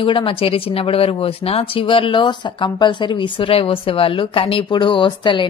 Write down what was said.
కూడా మా చెర్రీ చిన్నప్పటి వరకు పోసిన, చివర్లో కంపల్సరీ విసురాయి పోసేవాళ్ళు, కానీ ఇప్పుడు పోస్తలే.